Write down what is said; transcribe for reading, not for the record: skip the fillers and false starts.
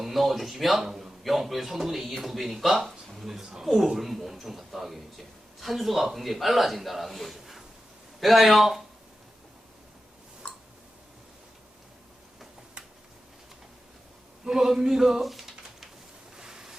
0 넣어주시면 0. 그래서 3분의 2의 2배니까 3분의 4. 오, 엄청 간단하게 이제 산수가 굉장히 빨라진다라는 거죠. 되나요? 넘어갑니다.